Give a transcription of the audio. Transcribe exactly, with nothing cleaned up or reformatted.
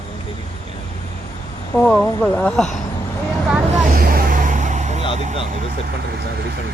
தேடிட்டு இருக்கேன். ஓ, அவங்களா? இல்லை, அதுக்கு தான் ஏதோ செட் பண்ணுறதுக்கு தான் ரெடி பண்ணி.